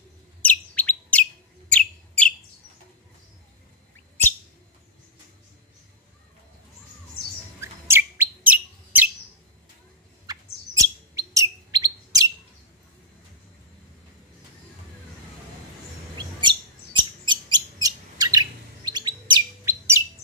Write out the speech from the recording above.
(no speech)